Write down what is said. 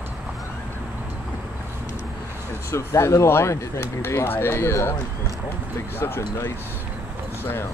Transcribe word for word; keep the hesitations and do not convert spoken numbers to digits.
It's so thin That little orange thing light, it, it made you fly, that little a, uh, orange thing. Oh my makes such a nice sound.